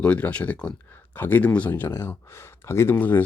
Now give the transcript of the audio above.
너희들이 아셔야 될 건 가계등분선이잖아요. 가계등분선에서.